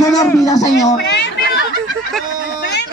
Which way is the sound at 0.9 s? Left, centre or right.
Left.